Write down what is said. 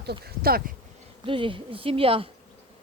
Так, друзі, сім'я.